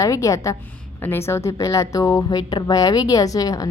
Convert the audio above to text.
આવી ગયા હતા. અને સૌથી પહેલાં તો વેટરભાઈ આવી ગયા છે. અને.